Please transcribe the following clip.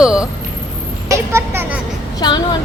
అయిపోతా. షాను.